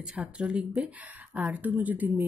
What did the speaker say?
ছাত্র লিখবে। আর তুমি যদি মেয়ে